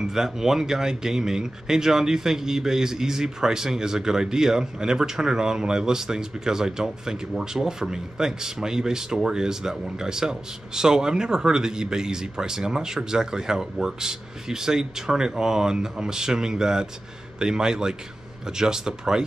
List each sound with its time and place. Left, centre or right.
0.0 s speech: centre